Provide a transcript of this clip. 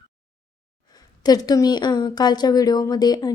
तर तुम्ही कालच्या व्हिडिओमध्ये.